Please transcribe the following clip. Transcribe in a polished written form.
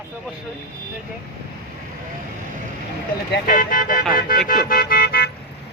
অবশ্যই। তাহলে দেখাই। হ্যাঁ, একটু।